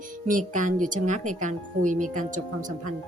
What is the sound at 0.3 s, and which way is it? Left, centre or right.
Speech, right.